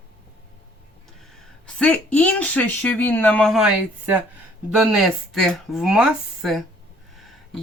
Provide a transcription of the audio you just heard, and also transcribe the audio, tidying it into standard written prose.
Все інше, що він намагається донести в маси,